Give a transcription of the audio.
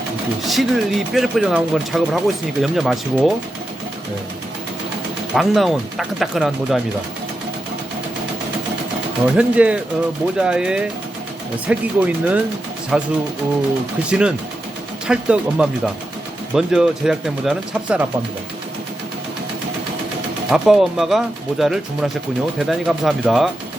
이렇게 실이 뾰족뾰족 나온 건 작업을 하고 있으니까 염려 마시고, 막 나온 따끈따끈한 모자입니다. 현재 모자에 새기고 있는 자수 글씨는 찰떡 엄마입니다. 먼저 제작된 모자는 찹쌀 아빠입니다. 아빠와 엄마가 모자를 주문하셨군요. 대단히 감사합니다.